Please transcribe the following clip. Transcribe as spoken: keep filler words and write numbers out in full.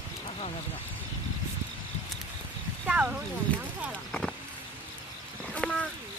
下午头也凉快了。妈妈。